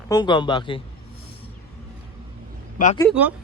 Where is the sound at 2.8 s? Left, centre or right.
Left.